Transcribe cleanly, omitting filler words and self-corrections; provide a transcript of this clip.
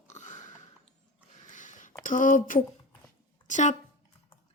더 복잡.